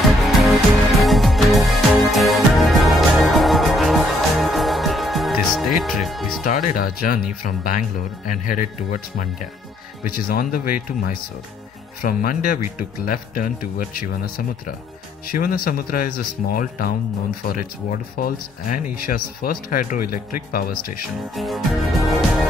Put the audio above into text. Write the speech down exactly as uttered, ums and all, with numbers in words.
This day trip, we started our journey from Bangalore and headed towards Mandya, which is on the way to Mysore. From Mandya, we took left turn towards Shivanasamudra. Shivanasamudra is a small town known for its waterfalls and Asia's first hydroelectric power station.